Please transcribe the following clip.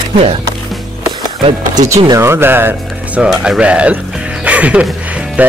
Yeah. But did you know that, so I read that